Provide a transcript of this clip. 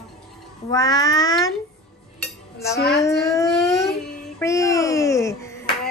One, two, three.